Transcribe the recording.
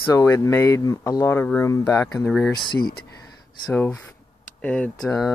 So it made a lot of room back in the rear seat. So it